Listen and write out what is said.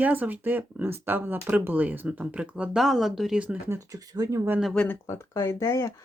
Я завжди ставила приблизно, там прикладала до різних ниточок. Сьогодні в мене виникла така ідея.